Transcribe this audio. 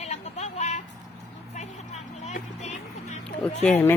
เราก็บอกว่า ไปทางหลังเลยไปแจ้งสมาคม โอเคแม่